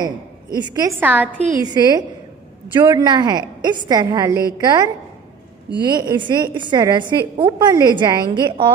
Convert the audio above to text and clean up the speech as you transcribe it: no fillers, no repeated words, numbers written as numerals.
इसके साथ ही इसे जोड़ना है। इस तरह लेकर ये इसे इस तरह से ऊपर ले जाएंगे।